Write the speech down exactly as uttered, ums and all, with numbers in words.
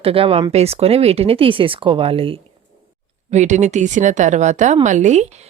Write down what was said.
చక్కగా వంపేసుకొని వీటిని తీసేసుకోవాలి. వీటిని తీసిన తర్వాత మళ్ళీ